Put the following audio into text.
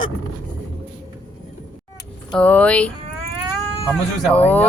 ఓయ్. అమ్మ చూసావా?